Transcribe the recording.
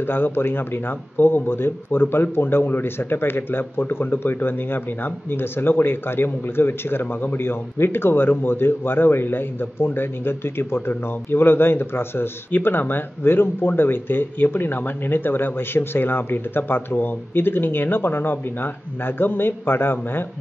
போறீங்க அப்படின்னா போகும்போது ஒரு பல் பூண்டை உங்களுடைய சட்டை பாக்கெட்டில் போட்டு கொண்டு போயிட்டு வந்தீங்க அப்படின்னா நீங்கள் செல்லக்கூடிய காரியம் உங்களுக்கு வெற்றிகரமாக முடியும். வீட்டுக்கு வரும்போது வர வழியில இந்த பூண்டை நீங்கள் தூக்கி போட்டுடணும். இவ்வளவுதான் இந்த ப்ராசஸ். இப்போ நாம வெறும் பூண்டை வைத்து எப்படி நாம நினைத்தவரை வசியம் செய்யலாம் அப்படின்றத பார்த்துருவோம். இதுக்கு நீங்க என்ன பண்ணணும் அப்படின்னா நகமே படாம